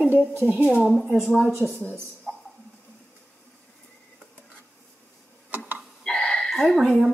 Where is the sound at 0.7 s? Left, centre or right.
Centre.